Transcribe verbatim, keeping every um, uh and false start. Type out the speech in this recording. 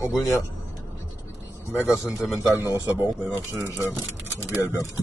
Ogólnie mega sentymentalną osobą. Powiem wam szczerze, że uwielbiam.